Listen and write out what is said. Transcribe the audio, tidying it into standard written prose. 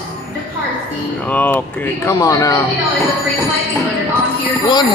Okay, come on now. $50 of free swiping loaded onto your One.